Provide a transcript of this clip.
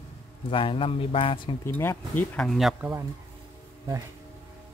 Dài 53 cm, nhíp hàng nhập các bạn. Đây.